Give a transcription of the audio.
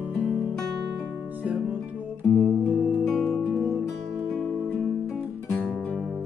Siamo il tuo popolo.